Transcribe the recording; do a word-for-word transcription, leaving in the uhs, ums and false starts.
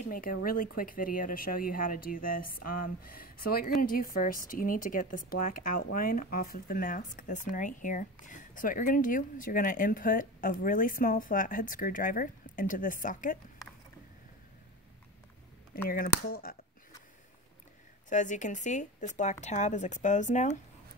Make a really quick video to show you how to do this. Um, so what you're gonna do first, you need to get this black outline off of the mask, this one right here. So what you're gonna do is you're gonna input a really small flathead screwdriver into this socket, and you're gonna pull up. So as you can see, this black tab is exposed now.